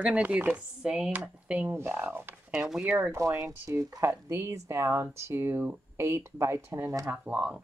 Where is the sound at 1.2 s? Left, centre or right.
Right.